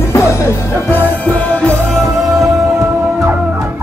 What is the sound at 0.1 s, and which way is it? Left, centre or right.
Music, left.